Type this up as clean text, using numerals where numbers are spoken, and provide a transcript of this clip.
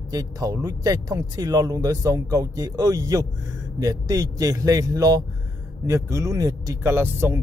Ces thaum lub caij thooj txhij lo lus ntawd xaus nkaus ces yug, niam tij ces hle hlo niag kwv lub niag ris ka la xoo.